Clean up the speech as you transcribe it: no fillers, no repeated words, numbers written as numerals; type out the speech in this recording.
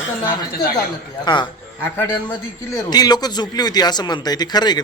तिथं झालं ते. आखाड्यांमध्ये क्लिअर. ती लोक झोपली होती असं म्हणताय, ते खरं आहे का?